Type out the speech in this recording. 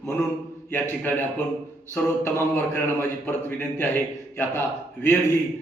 म्हणून या ठिकाणी आपण सर्व तमाम वारकऱ्यांना माझी परत विनंती आहे की आता वेळ ही.